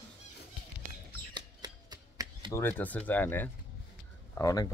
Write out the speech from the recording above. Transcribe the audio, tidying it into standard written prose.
দৌড়াইতেছে যায় না, আর অনেক।